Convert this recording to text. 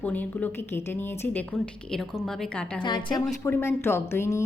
পনিরগুলোকে কেটে নিয়েছি। দেখুন ঠিক এরকমভাবে কাটা হয়েছে। 4 চামচ পরিমাণ টক দই নিয়ে।